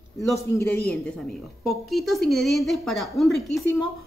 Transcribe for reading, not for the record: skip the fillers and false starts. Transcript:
Los ingredientes, amigos. Poquitos ingredientes para un riquísimo